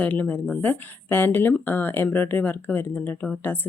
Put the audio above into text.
സൈഡിലും വരുന്നുണ്ട്. പാൻറ്റിലും embroidery work വരുന്നുണ്ട് കേട്ടോ. ടസൽ.